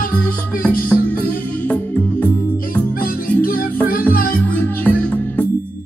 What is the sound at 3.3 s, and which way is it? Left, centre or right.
Music, left.